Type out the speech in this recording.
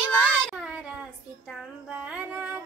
सितंबर।